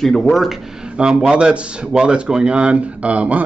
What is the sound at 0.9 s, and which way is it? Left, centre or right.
Speech, centre.